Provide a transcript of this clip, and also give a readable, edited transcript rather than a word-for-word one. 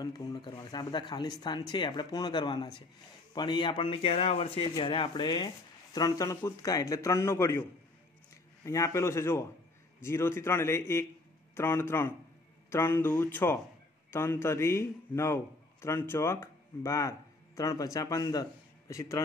પૂર્ણ કરવાના છે. આ બધા ખાલી સ્થાન છે, આપણે પૂર્ણ કરવાના છે. પણ એ આપણને ક્યારે આવડશે? જ્યારે આપણે ત્રણ ત્રણ કૂદકા, એટલે ત્રણનો ઘડિયો અહીંયા આપેલો છે. જુઓ, 0થી 3 એટલે 1 3 3, 3 દુ 6, 3 તરી 9, 3 ચોક 12, 3 પંચા 15, પછી 3.